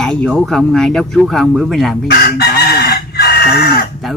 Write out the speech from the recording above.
Dạy dỗ không, ai đốc xuống không, bữa mình làm cái gì lên cả tự.